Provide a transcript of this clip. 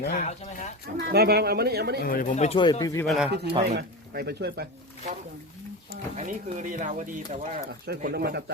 มามาเอามานี่เอามานี่ เออเดี๋ยวผมไปช่วยพี่มานะฝากหน่อย ไปช่วยไป อันนี้คือลีลาวดีแต่ว่า ช่วยขนออกมาครับ